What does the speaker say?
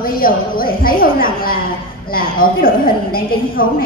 Bây giờ mọi người có thể thấy hơn rằng là ở cái đội hình đang trên sân khấu này.